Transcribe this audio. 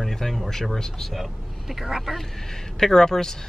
Anything, or shippers, so. Picker-upper? Picker-uppers.